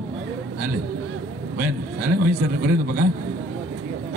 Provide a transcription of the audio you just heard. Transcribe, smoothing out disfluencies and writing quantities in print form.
Dale. Bueno, sale, váyanse recorriendo para acá.